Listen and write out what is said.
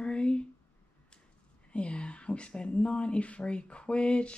Yeah, we spent 93 quid.